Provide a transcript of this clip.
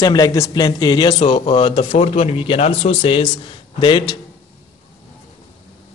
Same like this plinth area. So the fourth one we can also say is that.